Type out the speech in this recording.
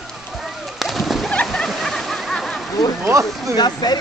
Nossa! Da série.